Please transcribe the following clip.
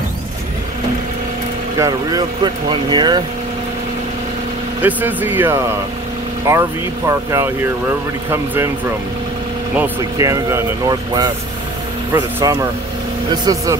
Got a real quick one here. This is the RV park out here where everybody comes in from mostly Canada and the Northwest for the summer. This is the